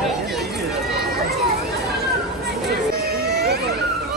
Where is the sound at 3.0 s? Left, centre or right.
Right.